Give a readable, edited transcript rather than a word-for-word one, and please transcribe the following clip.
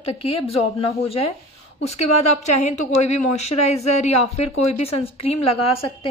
तक कि ये एब्जॉर्ब ना हो जाए। उसके बाद आप चाहें तो कोई भी मॉइस्चराइज़र या फिर कोई भी सनस्क्रीन लगा सकते।